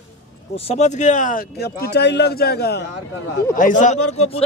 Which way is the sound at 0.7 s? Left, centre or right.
Left.